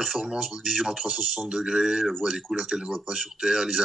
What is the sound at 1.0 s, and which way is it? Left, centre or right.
A man's voice, right.